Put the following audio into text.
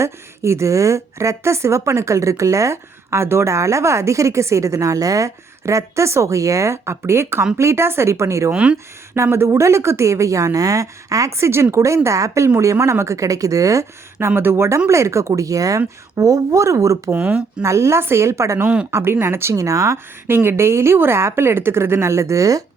இது இரத்த சிவப்பணுக்கள் இருக்குல்ல, அதோட அளவை அதிகரிக்க செய்கிறதுனால இரத்த சோகையை அப்படியே கம்ப்ளீட்டாக சரி பண்ணிடும். நமது உடலுக்கு தேவையான ஆக்சிஜன் கூட இந்த ஆப்பிள் மூலியமாக நமக்கு கிடைக்குது. நமது உடம்புல இருக்கக்கூடிய ஒவ்வொரு உறுப்பும் நல்லா செயல்படணும் அப்படின்னு நினச்சிங்கன்னா நீங்கள் டெய்லி ஒரு ஆப்பிள் எடுத்துக்கிறது நல்லது.